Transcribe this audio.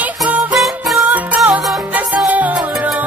Juventud, todo tesoro.